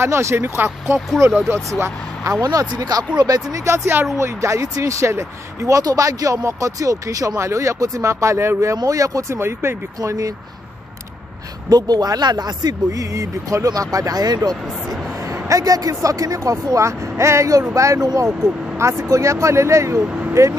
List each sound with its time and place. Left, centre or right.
0.0 s speech: right
2.4 s speech: right
3.5 s speech: right
9.4 s speech: right
9.9 s speech: right
11.7 s speech: right
14.6 s a sound: centre
15.3 s speech: right
18.8 s speech: right
20.0 s speech: centre